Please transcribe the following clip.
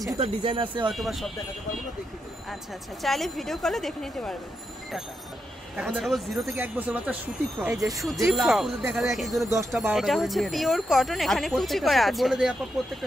জুতার ডিজাইন আছে, হয়তো বা সব দেখাতে পারবো না, দেখিয়ে দেবো। আচ্ছা আচ্ছা, চাইলে ভিডিও কলে দেখে নিতে পারবেন। এখন দেখাবো 0 থেকে 1 বছর বাচ্চা সুতি ফ্রক। এই যে সুতি ফ্রক দেখা যায় এক একজনের 10টা 12টা। এটা হচ্ছে পিওর কটন, এখানে কুচি করা আছে। বলে দেই আপা, প্রত্যেকটা।